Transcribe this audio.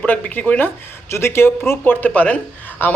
Product বিক্রি করি না। যদি কেউ প্রুভ করতে পারেন।